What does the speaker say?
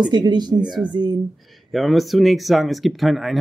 Ausgeglichen zu sehen? Ja, man muss zunächst sagen, es gibt kein